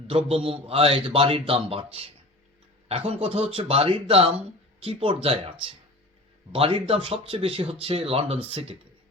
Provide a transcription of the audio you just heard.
বাড়ির দাম বাড়ছে। এখন কথা হচ্ছে বাড়ির দাম কি পর্যায়ে আছে? বাড়ির দাম সবচেয়ে বেশি হচ্ছে লন্ডন সিটিতে।